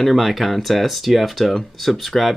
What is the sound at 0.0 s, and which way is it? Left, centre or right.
Speech, centre.